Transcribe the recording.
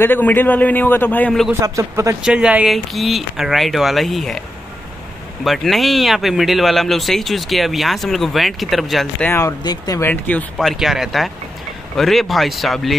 अगर देखो मिडिल वाले भी नहीं होगा तो भाई हम लोग को सब सब पता चल जाएगा कि राइट वाला ही है, बट नहीं, यहाँ पे मिडिल वाला हम लोग सही चूज़ किया। अब यहाँ से हम लोग वेंट की तरफ चलते हैं और देखते हैं वेंट के उस पार क्या रहता है। अरे भाई साहब।